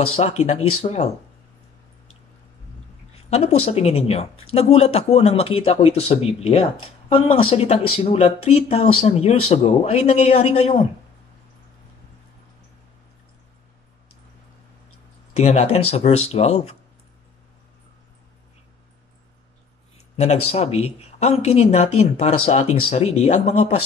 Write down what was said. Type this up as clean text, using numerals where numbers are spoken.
Wasakin ng Israel. Ano po sa tingin ninyo? Nagulat ako nang makita ko ito sa Biblia. Ang mga salitang isinulat 3,000 years ago ay nangyayari ngayon. Tingnan natin sa verse 12 na nagsabi, angkinin natin para sa ating sarili ang mga